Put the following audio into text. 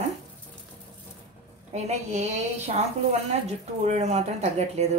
అయినా ఏ షాంపులు వల్ల జుట్టు ఊడడం మాత్రం తగ్గట్లేదు.